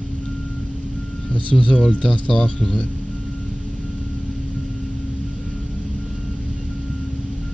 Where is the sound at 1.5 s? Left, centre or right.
Left.